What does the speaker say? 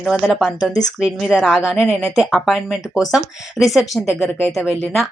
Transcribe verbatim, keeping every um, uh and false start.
రెండు వందల పంతొమ్మిది స్క్రీన్ మీద రాగానే నేనైతే అపాయింట్మెంట్ కోసం రిసెప్షన్ దగ్గరకు అయితే వెళ్ళిన.